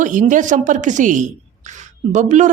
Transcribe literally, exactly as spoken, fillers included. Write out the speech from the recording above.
ಇಂದೇ ಸಂಪರ್ಕಿಸಿ. ಬಬ್ಲು.